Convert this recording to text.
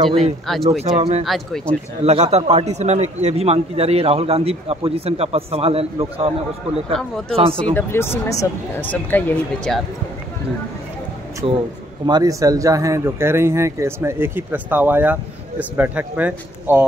नहीं, आज लोकसभा में आज कोई चर्चा। लगातार पार्टी से मैम एक ये भी मांग की जा रही है, राहुल गांधी अपोजिशन का पद संभालें लोकसभा में, उसको लेकर। हाँ, वो तो CWC में सबका यही विचार था। तो कुमारी शैलजा हैं जो कह रही हैं कि इसमें एक ही प्रस्ताव आया इस बैठक में और।